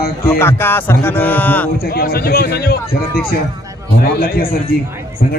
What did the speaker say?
काका, सरकाना. मोर्चा के हमारे प्रेसिडेंट, शहराध्यक्ष राम लखिया सर जी। संगठन।